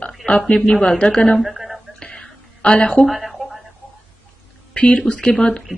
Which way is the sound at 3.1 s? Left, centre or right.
Centre.